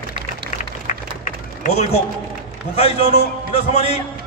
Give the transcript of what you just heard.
踊り子ご会場の皆様に。